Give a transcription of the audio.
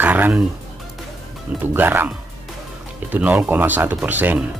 Takaran untuk garam itu 0,1%.